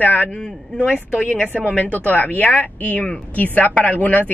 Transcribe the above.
No estoy en ese momento todavía y quizá para algunas